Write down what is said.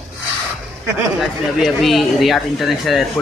Guys मैं अभी अभी Riyadh international airport.